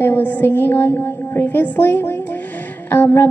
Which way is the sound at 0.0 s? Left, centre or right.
Left.